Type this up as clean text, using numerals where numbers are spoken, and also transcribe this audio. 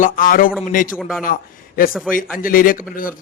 ആരോപണം ഉന്നയിച്ചുകൊണ്ടാണ് SFI Anchal area committee.